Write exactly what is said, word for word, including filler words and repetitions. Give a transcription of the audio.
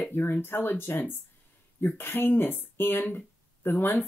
Your intelligence, your kindness, and the one